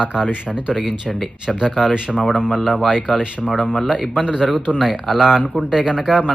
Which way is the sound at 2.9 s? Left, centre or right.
Centre.